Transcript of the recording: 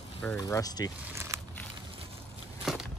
Very rusty.